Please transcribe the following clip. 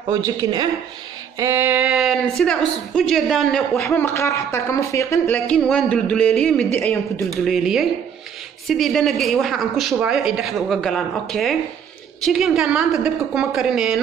Oo chicken ah. Sidaa ujeedaan, waxba maqaar xataa kama fiiqin, laakiin waan dulduleeliyey, midi ayaan ku dulduleeliyey sidii dhanaga iyo waxa aan ku shubaayo ay dhexda uga galaan. Okay, chickenkan maanta dabka kuma karineyno.